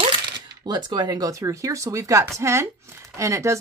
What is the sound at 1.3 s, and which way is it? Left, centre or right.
Speech, right.